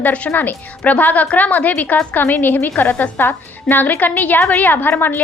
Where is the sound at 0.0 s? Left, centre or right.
Left.